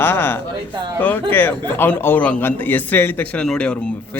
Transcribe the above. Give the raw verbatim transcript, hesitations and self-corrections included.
Okay. ಅವ್ನು ಅವ್ರು ಹಂಗಂತ ಹೆಸರು ಹೇಳಿದ ತಕ್ಷಣ ನೋಡಿ ಅವ್ರ.